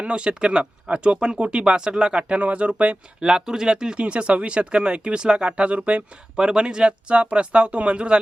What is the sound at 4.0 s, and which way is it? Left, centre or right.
Speech, right.